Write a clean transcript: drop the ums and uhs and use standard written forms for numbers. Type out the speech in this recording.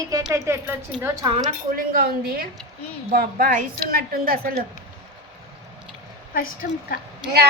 Cake అయితే ఎట్లా వచ్చిందో, చాలా కూలింగ్ గా ఉంది. బాబా, ఐస్ ఉన్నట్టుంది అసలు. ఫస్ట్ ముక్క. ఇంకా.